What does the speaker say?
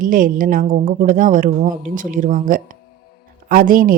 இல்லை இல்லை, நாங்கள் உங்கள் கூட தான் வருவோம் அப்படின்னு சொல்லிடுவாங்க. அதே